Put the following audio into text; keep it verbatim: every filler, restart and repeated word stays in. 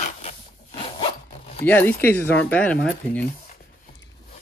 But yeah, these cases aren't bad in my opinion.